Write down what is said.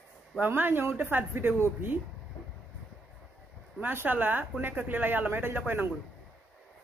Waaw, maa ñëw defaat vidéo bi. Macha Allah, ku nekk ak li la Yàlla may, dañ la koy nangul.